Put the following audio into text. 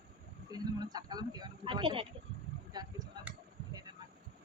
সেখানে মনে হচ্ছে আটকালাম কেউ। আটকেছে, আটকেছে। আটকেছে মনে হয়।